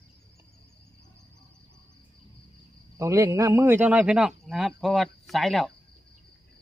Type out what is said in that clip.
ต้องเร่งหน้ามือเจ้าหน่อยพี่น้องนะครับ เพราะว่าสายแล้ว